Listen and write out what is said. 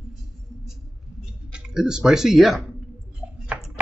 Is it spicy? Yeah.